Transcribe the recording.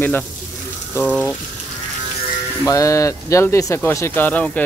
मिला। तो मैं जल्दी से कोशिश कर रहा हूँ कि।